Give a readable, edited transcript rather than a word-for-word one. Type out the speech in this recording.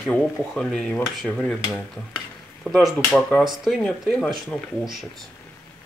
Опухоли и вообще вредно это. Подожду, пока остынет, и начну кушать.